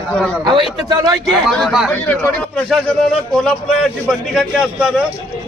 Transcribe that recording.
अहो, इथं चालू आहे की. प्रशासनानं कोल्हापूरला याची बंदी घातली असताना.